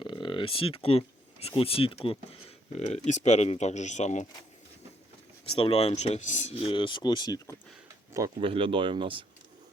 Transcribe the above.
сітку, склосітку. І спереду так же само вставляємо ще склосітку. Так виглядає в нас.